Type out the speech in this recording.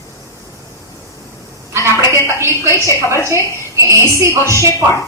અને આપણે ત્યાં તકલીફ કઈ છે ખબર છે? કે 80 વર્ષે પણ.